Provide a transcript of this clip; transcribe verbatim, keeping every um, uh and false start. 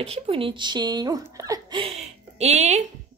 Que bonitinho. E...